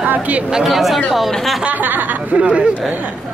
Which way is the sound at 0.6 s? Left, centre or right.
Centre.